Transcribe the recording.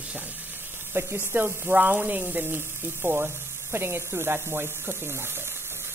But you're still browning the meat before putting it through that moist cooking method.